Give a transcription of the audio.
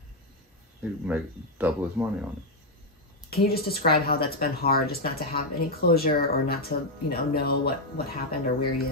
He'd make double his money on it. Can you just describe how that's been hard, just not to have any closure or not to, know what happened or where he